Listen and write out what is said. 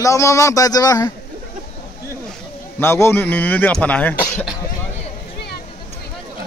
Lo ma mang tai che ba. Nao go ni ni ding a phana he.